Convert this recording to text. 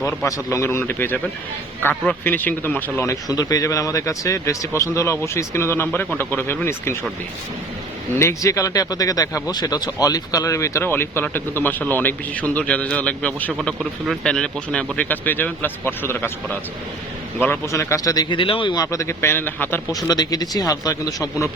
5 হাত লংয়ের ওড়নাটি পেয়ে যাবেন। কাটওয়ার্ক ফিনিশিং কিন্তু মাশাআল্লাহ অনেক সুন্দর পেয়ে যাবেন আমাদের কাছে। ড্রেসটি পছন্দ হলে অবশ্যই স্ক্রিনে দেওয়া নাম্বারে কন্ট্যাক্ট করে ফেলবেন স্ক্রিনশট দিয়ে। নেক্সট যে কালারটি আপনাদেরকে দেখাবো সেটা হচ্ছে অলিভ কালারের ভিতরে। অলিভ কালারটা কিন্তু মাশাআল্লাহ অনেক বেশি সুন্দর। যাদের যারা লাগবে অবশ্যই কন্ট্যাক্ট করে ফেলবেন। প্যানেলে পোষণে এমব্রয়ডারি কাজ পেয়ে যাবেন, প্লাস পটসুতার কাজ করা আছে। গলার পোষণের কাজটা দেখিয়ে দিলাম এবং আপনাদেরকে প্যানেলে হাতার পোষণটা দেখিয়ে দিচ্ছি। হাতা কিন্তু সম্পূর্ণ।